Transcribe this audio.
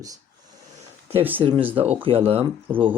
Tefsirimizde okuyalım. Ruhu.